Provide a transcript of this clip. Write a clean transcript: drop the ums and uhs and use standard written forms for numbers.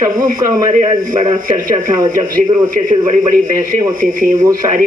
तसव्वुफ का हमारे यहाँ बड़ा चर्चा था और जब जिक्र होते थे तो बड़ी बड़ी बहसें होती थी, वो सारी।